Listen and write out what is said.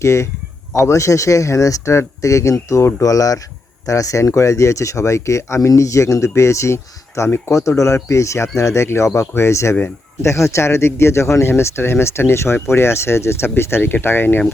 অবশেষে হ্যামস্টার থেকে কিন্তু ডলার তারা সেন্ড করে দিয়েছে সবাইকে। আমি নিজে কিন্তু পেয়েছি। তো আমি কত ডলার পেয়েছি আপনারা দেখলে অবাক হয়ে যাবেন। দেখো চারিদিক দিয়ে যখন হ্যামস্টার নিয়ে সবাই পড়ে আসে যে 26 তারিখে টাকা ইনকাম।